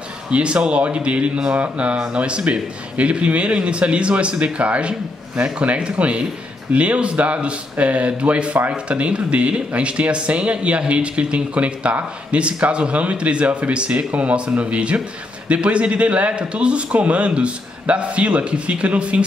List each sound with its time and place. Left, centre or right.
0.3 s a man's voice: right